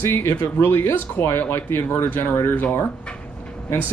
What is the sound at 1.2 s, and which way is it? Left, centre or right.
Speech, left.